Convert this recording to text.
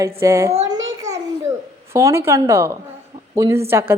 കഴിച്ചേ? ഫോണിൽ കണ്ടു. ഫോണിൽ കണ്ടോ കുഞ്ഞു ചക്ക?